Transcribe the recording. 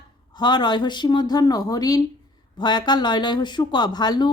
হ রয় হস্যি মধ্যাহ্ন হরিণ, ভয়াকার লয় লয় হস্যু ক ভালুক।